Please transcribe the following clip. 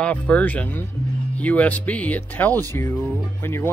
Off version USB, it tells you when you're going.